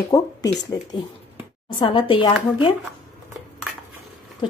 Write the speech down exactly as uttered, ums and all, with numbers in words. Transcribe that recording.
को पीस लेती हूँ। मसाला तैयार हो गया। तो।